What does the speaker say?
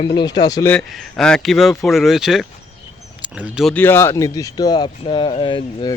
অ্যাম্বুলেন্সটা আসলে কিভাবে পড়ে রয়েছে। যদিও নির্দিষ্ট আপনার।